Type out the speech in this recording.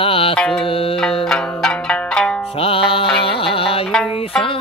す。さゆいさ。